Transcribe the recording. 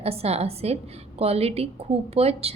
असा असेल. क्वालिटी खूपच.